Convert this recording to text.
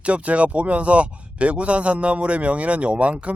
직접 제가 보면서 백우산 산나물의 명의는 요만큼.